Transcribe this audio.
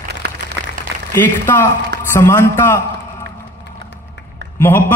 एकता, समानता, मोहब्बत।